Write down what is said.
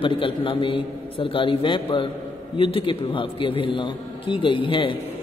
परिकल्पना में सरकारी व्यय पर युद्ध के प्रभाव की अवहेलना की गई है।